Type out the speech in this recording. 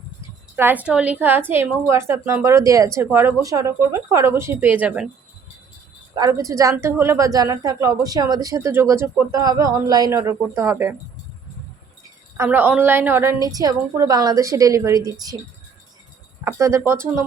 প্রাইসটাও লেখা আছে, ইমো হোয়াটসঅ্যাপ নাম্বারও দেওয়া আছে। ঘরে বসে অর্ডার করবেন, ঘরে বসেই পেয়ে যাবেন। আরও কিছু জানতে হলে বা জানার থাকলে অবশ্যই আমাদের সাথে যোগাযোগ করতে হবে, অনলাইন অর্ডার করতে হবে। আমরা অনলাইনে অর্ডার নিচ্ছি এবং পুরো বাংলাদেশে ডেলিভারি দিচ্ছি। আপনাদের পছন্দ।